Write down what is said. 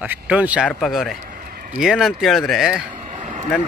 ಅಷ್ಟೊಂದು ಶಾರ್ಪಾಗವ್ರೆ. ಏನಂತ ಹೇಳಿದ್ರೆ, ನನ್ನ